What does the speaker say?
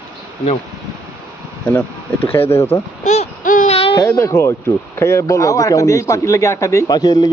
নাও। হ্যাঁ, একটু খেয়ে দেখো তো, খেয়ে দেখো একটু, খেয়ে বলো যে কেমন মিষ্টি। পাখির লেগে একটা দেই। পাখির লেগে।